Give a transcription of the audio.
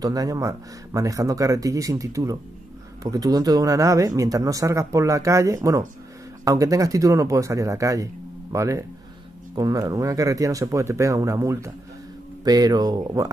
De años manejando carretilla y sin título. Porque tú dentro de una nave, mientras no salgas por la calle, bueno, aunque tengas título no puedes salir a la calle, ¿vale? Con una carretilla no se puede, te pegan una multa. Pero bueno,